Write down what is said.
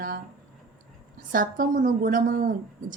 సత్వమును గుణమును.